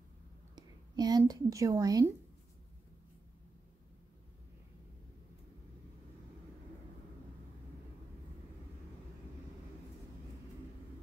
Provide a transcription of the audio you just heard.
and join.